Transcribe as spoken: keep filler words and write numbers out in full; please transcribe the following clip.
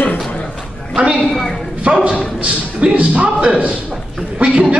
I mean, folks, we need to stop this. We can do